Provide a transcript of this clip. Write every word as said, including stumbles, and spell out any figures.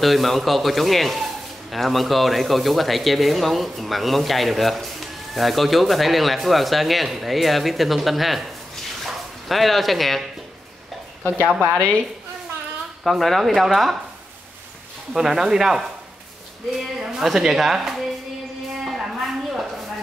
Tươi mà măng khô cô chú nghe. À, măng khô để cô chú có thể chế biến món mặn món chay đều được. Rồi cô chú có thể liên lạc với Hoàng Sơn nha để uh, biết thêm thông tin ha. Hello Sơn Hạt, con chào ông bà đi. Con đội nón đi đâu đó? Con đội nón đi đâu? Đi ở sinh nhật hả? Đi, đi, đi làm ăn với bà.